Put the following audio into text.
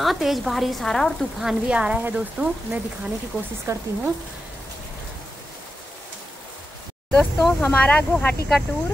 तेज बारिश आ रहा है और तूफान भी आ रहा है दोस्तों, मैं दिखाने की कोशिश करती हूँ। दोस्तों हमारा गुवाहाटी का टूर।